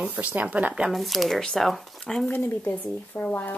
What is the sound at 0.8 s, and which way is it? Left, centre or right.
Speech, centre.